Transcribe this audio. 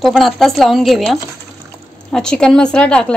तो पण आत्ताच लावून घेऊया. हा चिकन मसाला टाकला.